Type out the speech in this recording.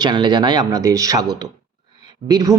চ্যানেলে জানাই আপনাদের স্বাগত। বীরভূম।